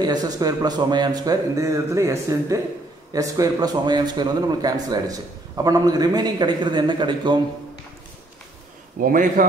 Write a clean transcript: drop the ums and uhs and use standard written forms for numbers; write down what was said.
S square plus omega n square, இந்த இடத்துல s into s square plus omega n square வந்து நம்மளுக்கு cancel ஆயிடுச்சு. அப்போ நம்மளுக்கு ரிமைனிங் கிடைக்கிறது என்ன கிடைக்கும்? ஒமேகா.